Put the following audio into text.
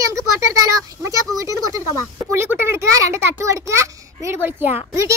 നമുക്ക് പുറത്തെടുത്താലോ? മച്ചാ വീട്ടിൽ നിന്ന് പുറത്തെടുക്കാം. വാ. പുള്ളിക്കുട്ടൻ എടുക്കുക, രണ്ട് തട്ടു എടുക്കുക, വീട് പൊളിക്കുക. വീട്ടിൽ.